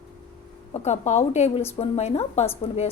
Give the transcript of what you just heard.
ఒక పావు table spoon పైన పసుపును.